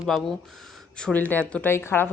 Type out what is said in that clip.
বাবু শরীরটা এতটাই খারাপ।